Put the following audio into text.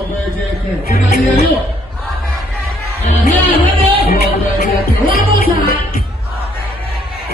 Can I hear you? Ready? One more time.